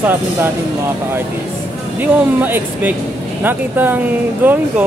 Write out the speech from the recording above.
Sa atin mga ka-artist. Di ko ma-expect. Nakita ang drawing ko.